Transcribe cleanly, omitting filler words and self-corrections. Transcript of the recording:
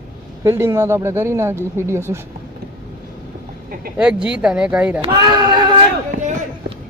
ફિલ્ડિંગમાં તો આપણે કરી નાખી વિડીયો શૂટ. એક જીત અને એક હાર્યા.